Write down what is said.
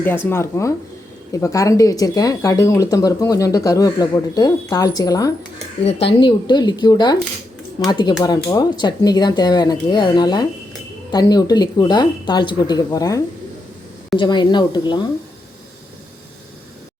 வித்தியாசமாக இருக்கும். இப்போ கரண்டி வச்சுருக்கேன். கடுகு, உளுத்தம் பருப்பும் கொஞ்சோண்டு கருவேப்பிலை போட்டுட்டு தாளிச்சிக்கலாம். இதை தண்ணி விட்டு லிக்யூடாக மாற்றிக்க போகிறேன். இப்போது சட்னிக்கு தான் தேவை எனக்கு. அதனால் தண்ணி விட்டு லிக்யூடாக தாளித்து கொட்டிக்க போகிறேன். கொஞ்சமாக எண்ணெய் விட்டுக்கலாம்.